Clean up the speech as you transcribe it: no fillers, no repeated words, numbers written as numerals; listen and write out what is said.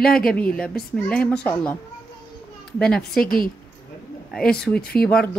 كلها جميلة بسم الله ما شاء الله. بنفسجي أسود فيه برضو.